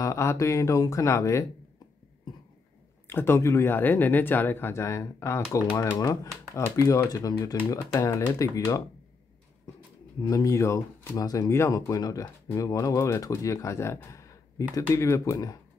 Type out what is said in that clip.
အားသွင်းတုံးခဏပဲအသုံးပြုလို့ရတယ်။နည်းနည်းကြာတဲ့ခါကျရင်အားကုန်သွားတယ်ပေါ့နော်။အာပြီးတော့ကျွန်တော်မျိုးတစ်မျိုးအသံလည်းသိပ်ပြီးတော့မမြည်တော့ဘူး။ဒီမှာဆိုရင်မီးတော့မပွင့်တော့တယ်ဒီမျိုးပေါ့နော်။ web လည်းထိုးကြည့်တဲ့ခါကျရင်မီးသေးသေးလေးပဲပွင့်တယ်။